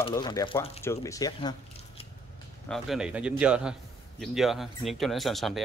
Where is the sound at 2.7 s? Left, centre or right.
Centre.